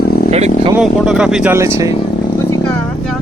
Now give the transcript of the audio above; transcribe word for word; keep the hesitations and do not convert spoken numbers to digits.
ઘડીક ખમો, ફોટોગ્રાફી ચાલે છે. પછી.